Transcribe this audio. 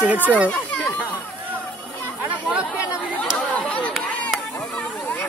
দেখছো?